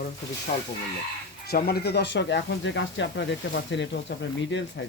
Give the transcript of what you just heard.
খুবই স্বল্প মূল্যে। সম্মানিত দর্শক, এখন যে গাছটি আপনারা দেখতে পাচ্ছেন এটা হচ্ছে আপনার মিডল সাইজ।